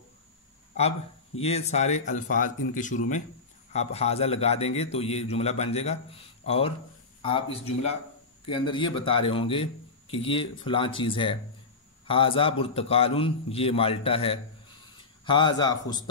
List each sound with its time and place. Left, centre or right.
0.7 s a man's voice: centre